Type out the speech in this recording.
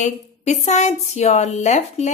Besides your left leg.